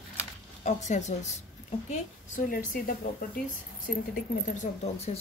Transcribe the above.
Oxazoles. Okay, so let's see the properties, synthetic methods of the oxazoles.